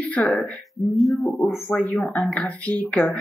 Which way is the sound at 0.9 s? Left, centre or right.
Centre.